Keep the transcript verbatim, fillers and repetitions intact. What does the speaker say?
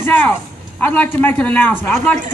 Out. I'd like to make an announcement. I'd like to.